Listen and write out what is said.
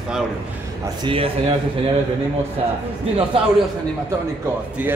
Así es, señoras y señores, venimos a Dinosaurios Animatrónicos.